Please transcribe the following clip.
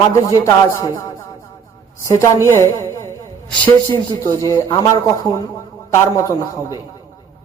আমাদের যেটা আছে সেটা নিয়ে সে চিন্তিত যে আমার কখন তার মতন হবে।